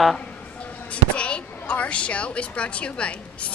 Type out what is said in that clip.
Today, our show is brought to you by